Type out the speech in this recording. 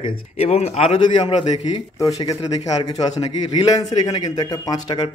এবং আরও যদি আমরা দেখি তো সেক্ষেত্রে দেখি আর কিছু আছে নাকি। রিলায়েন্সের এখানে কিন্তু একটা 5 টাকার।